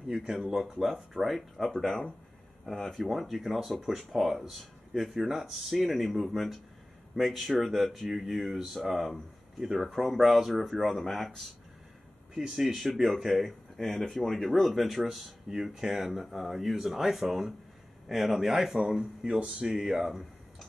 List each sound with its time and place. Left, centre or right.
0.3 s speech: centre
1.9 s speech: centre
2.6 s speech: centre
12.4 s speech: centre